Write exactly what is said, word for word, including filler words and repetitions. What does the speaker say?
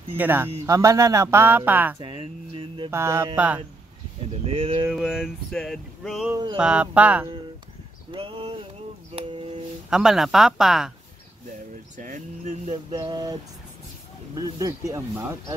Kina, hambal na na, Papa. There were ten in the Papa. Bed, and the little one said, "Roll Papa. Over, roll over." Hambal na, Papa. There were ten in the bed. Dirty ang mouth.